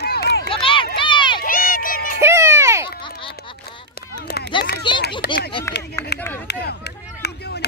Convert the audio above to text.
Come on, kick! Kick! Kick! Let's kick it! Keep doing it.